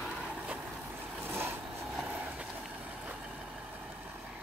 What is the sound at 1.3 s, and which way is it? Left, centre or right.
Vehicle, right.